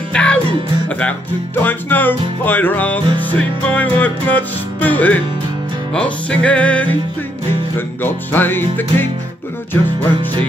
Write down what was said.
No! 1,000 times no, I'd rather see my lifeblood spilling. I'll sing anything, even God Save the King, but I just won't see.